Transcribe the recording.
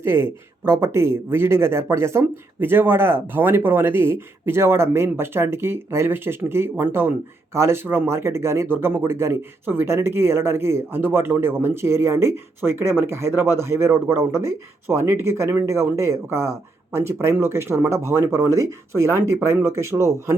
అయితే property visiting అయితే ఏర్పాటు చేస్తాం. విజయవాడ భవానీపురం అనేది విజయవాడ మెయిన్ బస్ స్టాండ్కి, రైల్వే స్టేషన్కి, వన్ టౌన్ కాళేశ్వరం మార్కెట్కి కానీ, దుర్గమ్మ గుడికి కానీ, సో వీటన్నిటికీ వెళ్ళడానికి అందుబాటులో ఉండే ఒక మంచి ఏరియా అండి. సో ఇక్కడే మనకి హైదరాబాద్ హైవే రోడ్ కూడా ఉంటుంది. సో అన్నిటికీ కన్వీనియంట్గా ఉండే ఒక మంచి ప్రైమ్ లొకేషన్ అనమాట భవానీపురం అనేది. సో ఇలాంటి ప్రైమ్ లొకేషన్లో.